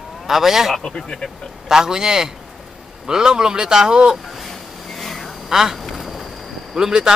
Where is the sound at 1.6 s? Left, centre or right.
Centre.